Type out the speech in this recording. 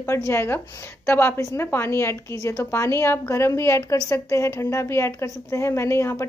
पड़ जाएगा तब आप इसमें पानी ऐड कीजिए। तो पानी आप गर्म भी ऐड कर सकते हैं, ठंडा भी ऐड कर सकते हैं। मैंने यहाँ पर